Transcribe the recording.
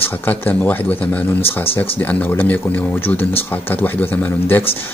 نسخة 4 81 نسخة 6، لأنه لم يكن موجود النسخة 4 81 DeX.